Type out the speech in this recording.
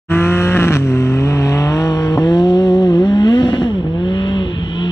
(no speech)